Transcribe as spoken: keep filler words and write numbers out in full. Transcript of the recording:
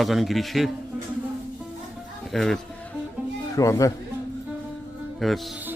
Mağazanın girişi. Evet. Şu anda evet.